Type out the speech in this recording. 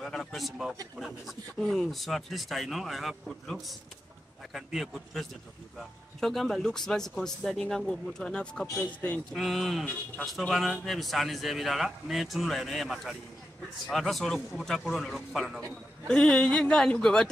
Oyagala kwesimbawo ku bukulembeze. So at least I know I have good looks. I can be a good president of Uganda. Kyogamba looks baziconsideringa ng'omuntu anaafuka president? Kasita oba n'ebisaanizo ebirala n'entunula yo naye ematalinga. Abantu basobola okukubuta kulondola okufaanana bulungi. Ye ngaani gwe?